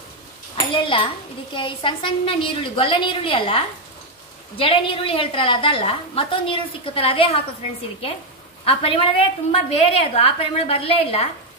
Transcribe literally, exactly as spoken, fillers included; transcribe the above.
ಅಲ್ಲೆಲ್ಲ ಇದಕ್ಕೆ ಈ ಸಣ್ಣ ಸಣ್ಣ ನೀರುಳ್ಳಿ, ಗೊಲ್ಲ ನೀರುಳ್ಳಿ ಅಲ್ಲ, ಜಡೆ ನೀರುಳ್ಳಿ ಹೇಳ್ತಾರಲ್ಲ ಅದಲ್ಲ, ಮತ್ತೊಂದು ನೀರುಳ್ಳಿ ಸಿಕ್ಕುತ್ತಲ್ಲ ಅದೇ ಹಾಕು ಫ್ರೆಂಡ್ಸ್ ಇದಕ್ಕೆ. ಆ ಪರಿಮಳವೇ ತುಂಬಾ ಬೇರೆ, ಅದು ಆ ಪರಿಮಳ ಬರಲೇ ಇಲ್ಲ.